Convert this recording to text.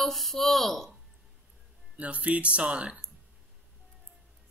Full. Now feed Sonic.